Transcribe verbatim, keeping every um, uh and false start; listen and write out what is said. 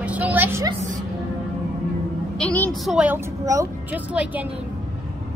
Delicious. They need soil to grow, just like any.